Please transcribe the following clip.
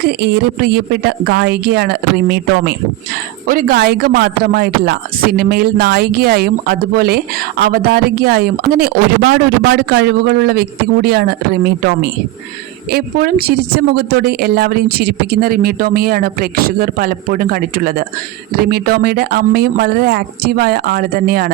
ഏറെ പ്രിയപ്പെട്ട ഗായികയാണ് റിമി ടോമി. ഒരു ഗായിക മാത്രമായിട്ടല്ല, സിനിമയിൽ നായികയായും അതുപോലെ അവതാരകയായും അങ്ങനെ ഒരുപാട് ഒരുപാട് കഴിവുകളുള്ള വ്യക്തി കൂടിയാണ് റിമി ടോമി. എപ്പോഴും ചിരിച്ച മുഖത്തോടെ എല്ലാവരെയും ചിരിപ്പിക്കുന്ന റിമി ടോമിയെയാണ് പ്രേക്ഷകർ പലപ്പോഴും കണ്ടിട്ടുള്ളത്. റിമി ടോമിയുടെ അമ്മയും വളരെ ആക്റ്റീവായ ആൾ തന്നെയാണ്.